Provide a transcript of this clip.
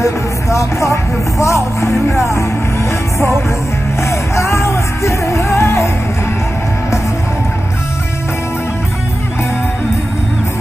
Stop talking false now. For me, I was getting late.